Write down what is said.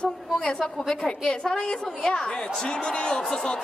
성공해서 고백할게. 사랑해, 송이야. 네, 질문이 없어서.